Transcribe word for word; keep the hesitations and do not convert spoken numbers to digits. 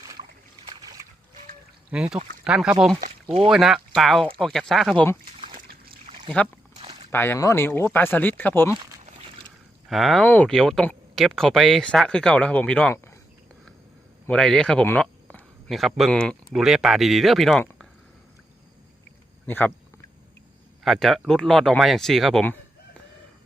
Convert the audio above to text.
นี่ทุกท่านครับผม โอ้ยนะปลาออกออกจากสาครับผม นี่ครับ ปลาอย่างน้อยนี่โอ้ปลาสลิดครับผม เอาเดี๋ยวต้องเก็บเข้าไปสะคือเก่าแล้วครับผมพี่น้อง บ่ได้เด้ครับผมเนาะ นี่ครับเบิ่งดูแลปลาดีๆเด้อพี่น้อง นี่ครับ อาจจะลุดลอดออกมาอย่างซี่ครับผม